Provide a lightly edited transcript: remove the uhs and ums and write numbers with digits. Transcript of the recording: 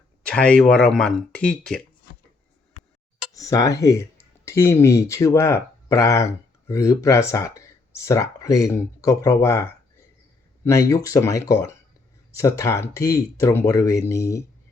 ชัยวรมันที่ 7 สาเหตุที่มีชื่อว่าปรางหรือปราสาทสระเพลงก็เพราะว่า ในยุคสมัยก่อน สถานที่ตรงบริเวณนี้